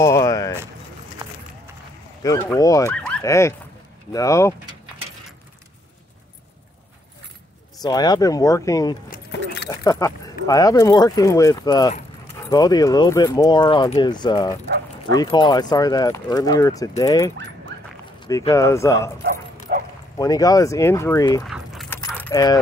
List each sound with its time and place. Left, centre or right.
0.0 s speech: centre
2.2 s speech: centre
7.8 s speech: centre
17.7 s dog: right
18.2 s speech: centre
19.7 s bow-wow: right
20.2 s speech: centre
21.5 s keys jangling: centre
22.2 s speech: centre